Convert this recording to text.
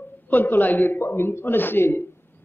Khuan tawlailir pawh min thawn asin.